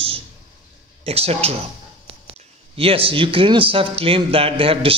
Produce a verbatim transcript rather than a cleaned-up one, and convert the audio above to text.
et cetera. Yes, Ukrainians have claimed that they have destroyed.